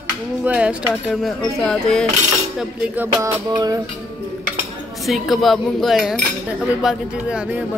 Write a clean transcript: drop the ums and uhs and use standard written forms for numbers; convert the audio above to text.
मंगवाया स्टार्टर में और साथ ये चपली कबाब और सीख कबाब मंगवाए हैं। अभी बाकी चीज़ें आनी है।